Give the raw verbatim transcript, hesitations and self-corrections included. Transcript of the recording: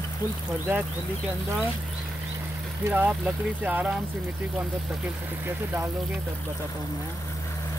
Full भर जाए थैली के अंदर, तो फिर आप लकड़ी से आराम से मिट्टी को अंदर धकेल सकते। कैसे डालोगे तब बताता हूँ मैं।